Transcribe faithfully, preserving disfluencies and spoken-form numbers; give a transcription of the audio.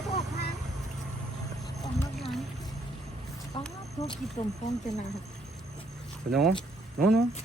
ออกมา ออกนอกนั้น อ๋อพวกกี่ตุ่มฟองจะนา No, no, no.